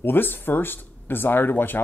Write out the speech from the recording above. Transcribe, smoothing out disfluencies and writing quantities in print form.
Well, this first desire to watch out